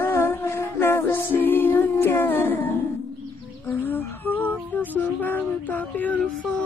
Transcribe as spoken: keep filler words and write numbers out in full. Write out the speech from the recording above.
Never see you again. Oh, you're so right with that beautiful.